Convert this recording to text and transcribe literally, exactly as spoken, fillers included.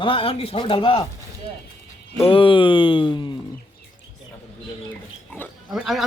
মামা, এখন কি সব ঢালবা? ও। আমি আমি।